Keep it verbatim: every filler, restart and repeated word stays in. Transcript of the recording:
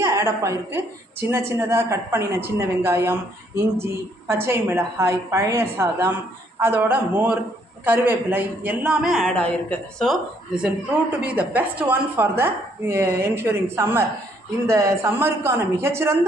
ஆடப் ஆயிருக்கு. சின்ன சின்னதாக கட் பண்ணின சின்ன வெங்காயம், இஞ்சி, பச்சை மிளகாய், பழைய சாதம், அதோட மோர், கருவேப்பிலை எல்லாமே ஆட் ஆகிருக்கு. So this will prove to be the best one for the ensuring summer. இந்த சம்மருக்கான மிகச்சிறந்த.